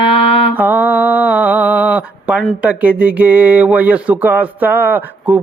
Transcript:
ఆ పంటకెదిగే వయస్సు కాస్త.